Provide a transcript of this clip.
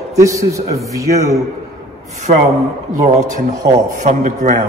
This is a view from Laurelton Hall, from the ground.